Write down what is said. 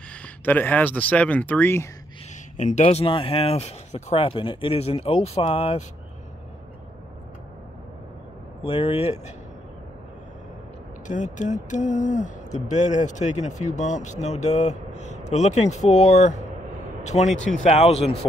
that it has the 7.3 and does not have the crap in it. It is an 05 Lariat. Dun, dun, dun. The bed has taken a few bumps, no duh. They're looking for 22,000 for.